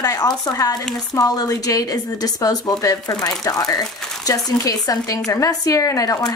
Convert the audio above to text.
What I also had in the small Lily Jade is the disposable bib for my daughter, just in case some things are messier and I don't want to